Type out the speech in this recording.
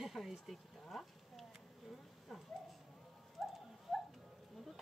はいしてきた。うん。戻っ。